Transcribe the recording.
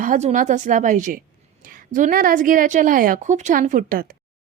हा जुनाच असला पाहिजे. जुन्या राजगिऱ्याच्या लाह्या खूप छान फुटतात.